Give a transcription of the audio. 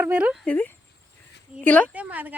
మీరు ఇది కిలో? మాది.